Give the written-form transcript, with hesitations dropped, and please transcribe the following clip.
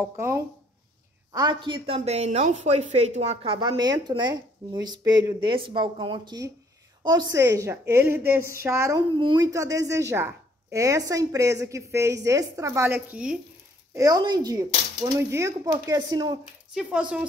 Balcão. Aqui também não foi feito um acabamento, né? No espelho desse balcão aqui. Ou seja, eles deixaram muito a desejar. Essa empresa que fez esse trabalho aqui, eu não indico. Eu não indico porque se fosse um